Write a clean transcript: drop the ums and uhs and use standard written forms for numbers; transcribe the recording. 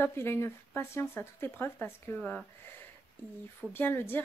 Il a une patience à toute épreuve parce que il faut bien le dire.